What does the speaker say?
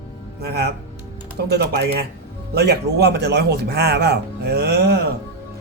นะครับ ต้องเดินออกไปไง เราอยากรู้ว่ามันจะ165เปล่า เออ